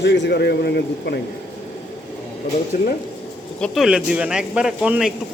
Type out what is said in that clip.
হয়ে গেছে, কারণ আপনার দুধ পানাই না, কথা বলছেন না? কত হইলে দিবেন একবারে কন না একটু।